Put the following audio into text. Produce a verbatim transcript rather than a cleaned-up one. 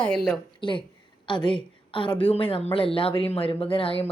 ആയല്ലോ അല്ലേ? അതെ, അറബിയുമായി നമ്മളെല്ലാവരെയും മരുമകനായും.